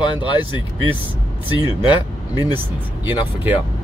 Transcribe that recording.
32 bis Ziel, ne? Mindestens, je nach Verkehr.